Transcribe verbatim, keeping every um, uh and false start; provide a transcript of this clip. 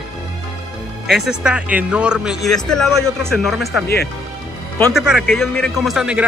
Ese está enorme. Y de este lado hay otros enormes también. Ponte para que ellos miren cómo están de grandes.